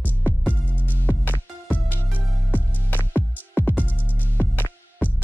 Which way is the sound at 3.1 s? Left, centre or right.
Left.